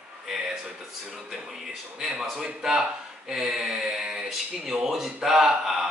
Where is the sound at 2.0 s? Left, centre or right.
Centre.